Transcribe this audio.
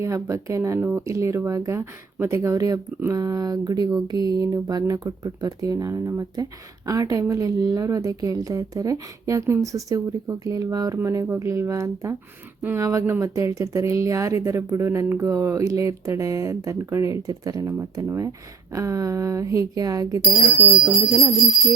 ಹಬ್ಬಕ್ಕೆ ನಾನು ಇಲ್ಲಿರುವಾಗ ಮತ್ತು ಗೌರಿ ಹಬ್ಬ ಗುಡಿಗೆ ಹೋಗಿ ಏನು ಬಾಗಿನ ಕೊಟ್ಬಿಟ್ಟು ಬರ್ತೀವಿ ನಾನು ನಮ್ಮತ್ತೆ. ಆ ಟೈಮಲ್ಲಿ ಎಲ್ಲರೂ ಅದೇ ಕೇಳ್ತಾ ಇರ್ತಾರೆ, ಯಾಕೆ ನಿಮ್ಮ ಸೊಸೆ ಊರಿಗೆ ಹೋಗಲಿಲ್ವಾ, ಅವ್ರ ಮನೆಗೆ ಹೋಗಲಿಲ್ವಾ ಅಂತ. ಆವಾಗ ನಮ್ಮ ಅತ್ತೆ ಹೇಳ್ತಿರ್ತಾರೆ, ಇಲ್ಲಿ ಯಾರಿದ್ದಾರೆ ಬಿಡು, ನನಗೂ ಇಲ್ಲೇ ಇರ್ತಾಳೆ ಅಂತ ಅಂದ್ಕೊಂಡು ಹೇಳ್ತಿರ್ತಾರೆ ನಮ್ಮ ಅತ್ತೆನೂ. ಹೀಗೆ ಆಗಿದೆ. ಸೊ ತುಂಬ ಜನ ಅದನ್ನು ಕೇಳಿ.